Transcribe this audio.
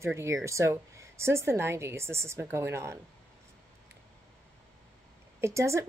30 years. So since the 90s, this has been going on. It doesn't